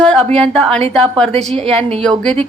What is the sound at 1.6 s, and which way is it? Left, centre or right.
Speech, right.